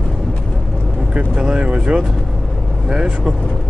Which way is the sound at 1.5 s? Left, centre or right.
Centre.